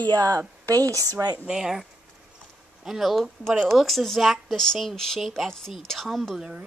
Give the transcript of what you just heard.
The base right there, but it looks exact the same shape as the tumbler.